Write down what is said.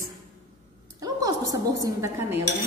Eu gosto do saborzinho da canela, né?